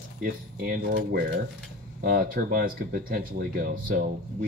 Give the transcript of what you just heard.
if and or where turbines could potentially go. So we